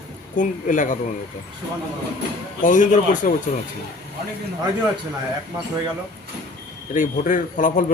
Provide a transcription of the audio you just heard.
কোন এলাকা তোমাদের এটা? কতদিন ধরে পরিষ্কার পরিচ্ছন্ন হচ্ছে না? অনেকদিন হচ্ছে না, এক মাস হয়ে গেল। এটা কি ভোটের ফলাফল?